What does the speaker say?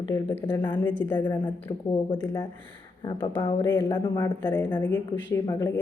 ಹೇಳಬೇಕಂದ್ರೆ non veg ಇದ್ದಾಗ ನಾನು ಹತ್ರಕ್ಕೂ ಹೋಗೋದಿಲ್ಲ. ಪಾಪ ಅವರೇ ಎಲ್ಲನೂ ಮಾಡ್ತಾರೆ. ನನಗೆ ಖುಷಿ, ಮಗಳಿಗೆ.